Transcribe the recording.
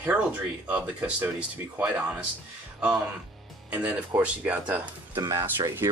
Heraldry of the Custodes, to be quite honest. And then, of course, you got the mask right here.